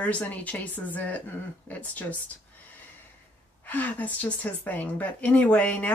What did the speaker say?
And he chases it, and it's just, that's just his thing. But anyway, now